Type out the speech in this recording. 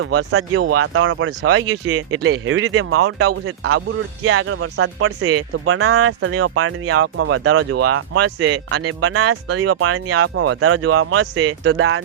વરસાદ જેવું વાતાવરણ પણ છવાઈ ગયું છે. એટલે એવી રીતે માઉન્ટ આબુ છે, આબુ રોડ, ત્યાં આગળ વરસાદ પડશે તો બનાસ નદીમાં પાણીની આવકમાં વધારો જોવા મળશે અને બનાસ નદીમાં પાણીની આવકમાં વધારો જોવા મળશે તો.